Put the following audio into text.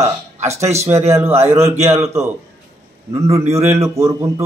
అష్టైశ్వర్యాలు ఆరోగ్యాలతో నుండు నూరేళ్లు కోరుకుంటూ.